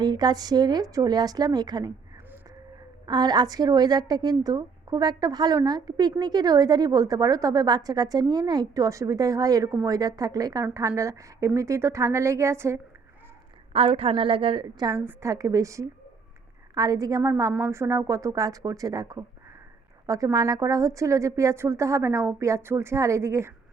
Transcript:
বাড়ির কাজ সেরে চলে আসলাম এখানে। আর আজকের ওয়েদারটা কিন্তু খুব একটা ভালো না, পিকনিকের ওয়েদারই বলতে পারো। তবে বাচ্চা কাচ্চা নিয়ে না একটু অসুবিধাই হয় এরকম ওয়েদার থাকলে, কারণ ঠান্ডা এমনিতেই তো ঠান্ডা লেগে আছে, আরও ঠান্ডা লাগার চান্স থাকে বেশি। আর এদিকে আমার মাম্মাম সোনাও কত কাজ করছে দেখো। ওকে মানা করা হচ্ছিল যে পেঁয়াজ ছুলতে হবে না, ও পেঁয়াজ ছুলছে। আর এদিকে।